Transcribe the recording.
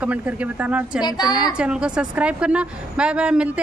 Comment करके बताना और चैनल पर नया चैनल को सब्सक्राइब करना। बाय बाय, मिलते।